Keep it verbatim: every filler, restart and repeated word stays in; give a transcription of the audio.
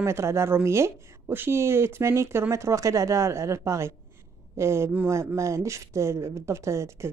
على روميي وشي ثمانين كيلومتر واقيلا على على باري. آه، ما عنديش بالضبط. ديك.